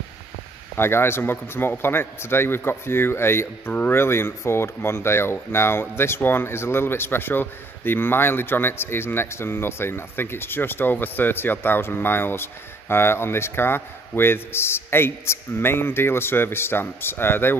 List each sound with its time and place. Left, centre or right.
0.7 s speech: left